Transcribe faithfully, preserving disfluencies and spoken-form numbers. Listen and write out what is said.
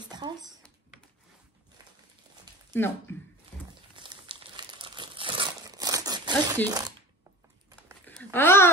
Strass? Non. Ah si. Ah!